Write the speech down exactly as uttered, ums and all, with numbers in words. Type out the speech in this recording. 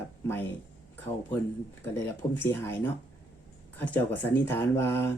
ไหม้เข้าเพิ่นก็ได้รับความเสียหายเนาะ เขาเจ้าก็สันนิษฐานว่า